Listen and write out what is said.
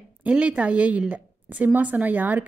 இல்லை தாயே, இல்லை. சிம்மாசனம் யாருக்கு?